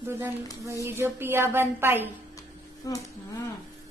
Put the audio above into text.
दुल्हन वही जो पिया बन पाई.